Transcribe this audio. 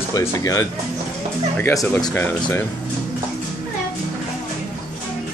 Place again. I guess it looks kind of the same.